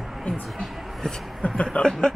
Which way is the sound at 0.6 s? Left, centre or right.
Centre.